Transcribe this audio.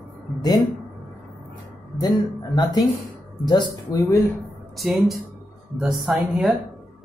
Then nothing, just we will change the sign here.